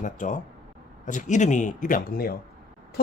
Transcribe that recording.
났죠. 아직 이름이 입에 안 붙네요.